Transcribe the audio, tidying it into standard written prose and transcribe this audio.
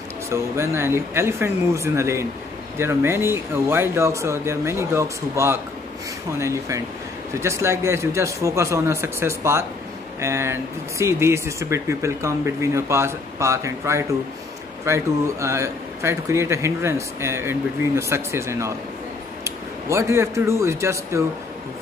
So when an elephant moves in a lane, there are many wild dogs, or there are many dogs who bark on elephant. So just like this, you just focus on a success path and see these stupid people come between your path and try to create a hindrance in between your success and all. What you have to do is just to